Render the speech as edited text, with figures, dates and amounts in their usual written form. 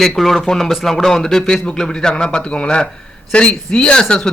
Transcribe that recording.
குழுவோட phone நம்பர்ஸ்லாம் கூட வந்துட்டு ஃபேஸ்புக்கில் விட்டுட்டாங்கன்னா பார்த்துக்கோங்களேன். சரி, சிஆர் சரஸ்வதி.